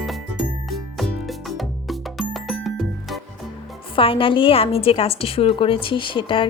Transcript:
finally আমি যে কাজটি শুরু করেছি সেটার